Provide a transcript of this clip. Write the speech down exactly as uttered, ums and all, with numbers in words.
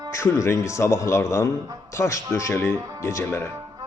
Kül rengi sabahlardan taş döşeli gecelere.